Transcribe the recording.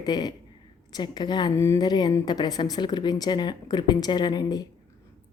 అయితే చక్కగా అందరూ ఎంత ప్రశంసలు కురిపించారోనండి.